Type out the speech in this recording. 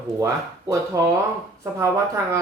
หัว ปวดท้อง สภาวะทาง